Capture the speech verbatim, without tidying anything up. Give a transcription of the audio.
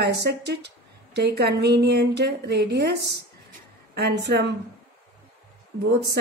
Bisect it, take convenient radius, and from both sides.